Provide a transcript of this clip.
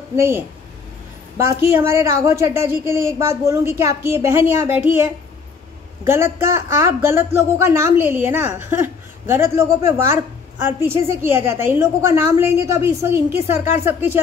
नहीं है। बाकी हमारे राघव चड्ढा जी के लिए एक बात बोलूँगी कि आपकी ये बहन यहाँ बैठी है, गलत का आप गलत लोगों का नाम ले लिए ना, गलत लोगों पे वार और पीछे से किया जाता है। इन लोगों का नाम लेंगे तो अभी इस वक्त इनकी सरकार सबकी चल।